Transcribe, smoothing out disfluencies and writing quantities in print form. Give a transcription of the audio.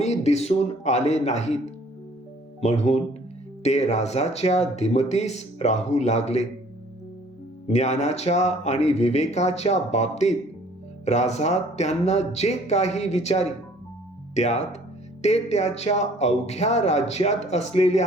दिसून आले नाहीत, म्हणून ते राजाच्या धीमतीस राहू लागले. ज्ञानाच्या आणि विवेकाच्या बाबतीत राजा त्यांना जे काही विचारी, त्यात ते त्याच्या अवघ्या राज्यात असलेल्या.